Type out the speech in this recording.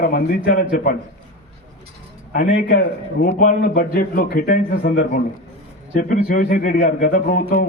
అందించాలని చెప్పాలి. అనేక రూపాలను బడ్జెట్లో కేటాయించిన సందర్భంలో చెప్పిన శివశంకర్ రెడ్డి గారు గత ప్రభుత్వం.